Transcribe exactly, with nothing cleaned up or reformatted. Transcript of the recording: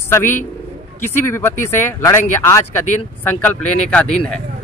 सभी किसी भी विपत्ति से लड़ेंगे। आज का दिन संकल्प लेने का दिन है।